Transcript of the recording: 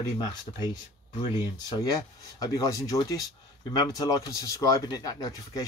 Masterpiece. Brilliant. So yeah, hope you guys enjoyed this. Remember to like and subscribe and hit that notification.